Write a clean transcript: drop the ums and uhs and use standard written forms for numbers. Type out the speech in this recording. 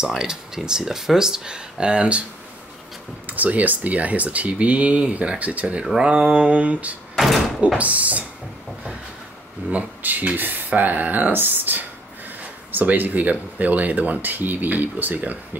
Side. Didn't see that first. And so here's the TV. You can actually turn it around. Oops, not too fast. So basically, they only need the one TV because you can